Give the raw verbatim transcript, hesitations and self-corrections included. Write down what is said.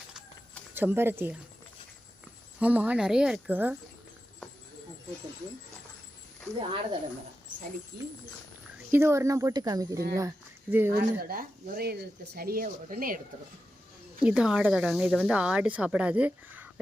செம்பருத்தியா? ஆமாம், நிறைய இருக்கு. பூத்துருக்கு. இது ஆடுதொடை மரம், சளிக்கு. இது ஒரு நாள் போட்டு காமிக்கிறீங்களா? இது வந்து ஆடுதொடை நுரையீரல் இருக்க சளியை உடனே எடுத்துரும். இது ஆடுதொடங்க. இது வந்து ஆடு சாப்பிடாது.